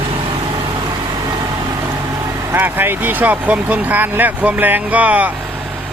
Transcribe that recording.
ถ้าใครที่ชอบความทนทานและความแรงก็